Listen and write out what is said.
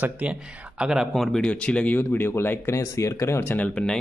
सकती हैं। अगर आपको हमारी वीडियो अच्छी लगी हो तो वीडियो को लाइक करें, शेयर करें और चैनल पर नए।